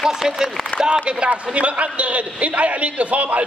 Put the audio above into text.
Facetten, dargebracht von jemand anderen in eierlegender Form als.